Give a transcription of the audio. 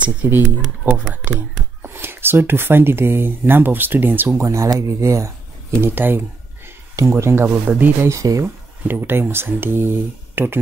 3 over 10. So to find the number of students who gonna arrive there in time, tingotenga probability ifeyo ndikutaimusa ndi total.